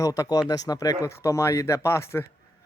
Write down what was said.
Тако десь, наприклад, хто має де пасти.